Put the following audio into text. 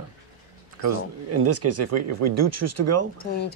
Because in this case, if we do choose to go,